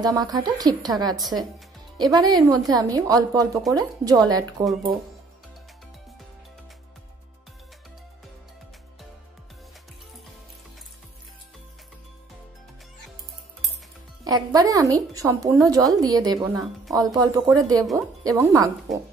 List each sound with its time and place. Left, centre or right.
0.0 s a woman's voice: centre
14.2 s a woman's voice: centre